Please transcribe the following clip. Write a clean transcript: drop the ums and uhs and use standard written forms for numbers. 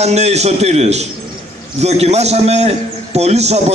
Νέοι σωτήρες. Δοκιμάσαμε πολλούς από